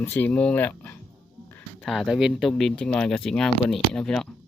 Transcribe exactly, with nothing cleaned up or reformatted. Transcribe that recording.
สี่โมงแล้ว ถ้าตะเวนตกดินจักหน่อยก็สิงามกว่านี้เนาะพี่น้อง.